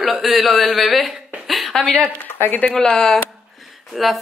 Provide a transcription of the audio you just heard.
Lo del bebé. Ah, mirad, aquí tengo la